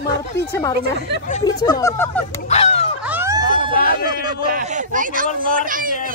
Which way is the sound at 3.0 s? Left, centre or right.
Centre.